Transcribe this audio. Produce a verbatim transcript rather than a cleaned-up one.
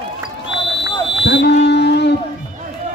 Time out.